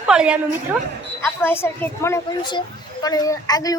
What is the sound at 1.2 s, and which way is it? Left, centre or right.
A woman's voice, centre.